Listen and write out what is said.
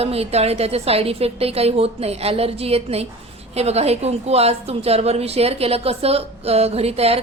मिळतं आणि त्याचे साईड इफेक्टही काही होत नाही, ॲलर्जी येत नाही. हे बघा, हे कुंकू आज तुमच्याबरोबर मी शेअर केलं कसं घरी तयार.